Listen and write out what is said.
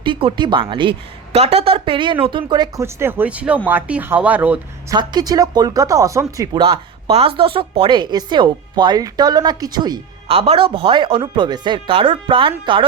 কোটি কোটি বাঙালি। কাঁটাতার পেরিয়ে নতুন করে খুঁজতে হয়েছিল মাটি, হাওয়া, রোদ। সাক্ষী ছিল কলকাতা, অসম, ত্রিপুরা। 5 দশক পরে এসেও পাল্টালো না কিছুই। আবারও ভয় অনুপ্রবেশের, কারোর প্রাণ কারো।